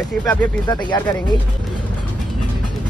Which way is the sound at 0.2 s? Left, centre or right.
Centre.